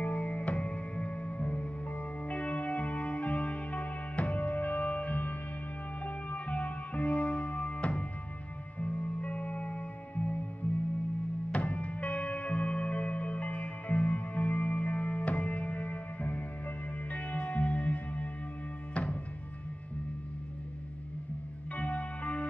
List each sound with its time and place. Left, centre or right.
0.0 s music: left
21.7 s music: left